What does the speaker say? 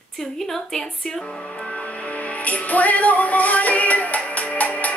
To, you know, dance to. Y puedo morir.